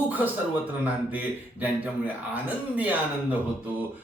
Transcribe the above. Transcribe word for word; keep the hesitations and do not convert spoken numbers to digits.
सुख सर्वत्र नांदते, ज्यांच्यामुळे आनंदी आनंद होतो.